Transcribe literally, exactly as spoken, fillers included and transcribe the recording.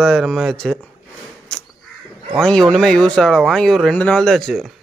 ஆயிரமே ஆச்சு. வாங்கி ஒன்றுமே யூஸ் ஆகலை. வாங்கி ஒரு ரெண்டு நாள் தான் ஆச்சு.